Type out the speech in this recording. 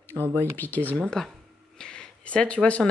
Oh bah, il pique quasiment pas. Et ça, tu vois, si on